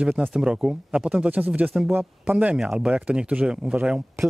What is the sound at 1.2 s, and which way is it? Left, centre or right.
Speech, right.